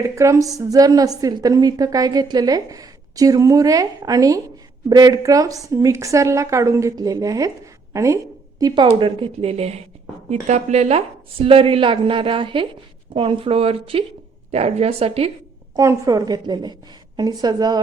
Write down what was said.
Crumbs जर नसतील तर मी इथं काय घेतलेलं आहे, चिरमुरे आणि ब्रेड क्रम्स मिक्सरला काढून घेतलेले आहेत आणि ती पावडर घेतलेली आहे. इथं आपल्याला स्लरी लागणार आहे कॉर्नफ्लोअरची, त्याच्यासाठी कॉर्नफ्लोअर घेतलेले आहे आणि.